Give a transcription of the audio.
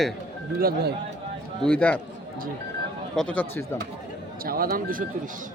দুই দাঁত ভাই। দুই দাঁত? জি। কত চাচ্ছিস দাম? চাওয়া দাম 230।